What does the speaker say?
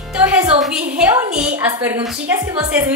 Então eu resolvi reunir as perguntinhas que vocês me